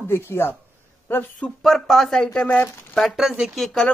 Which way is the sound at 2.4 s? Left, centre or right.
Left.